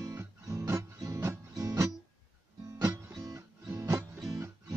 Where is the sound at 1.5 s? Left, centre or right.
Right.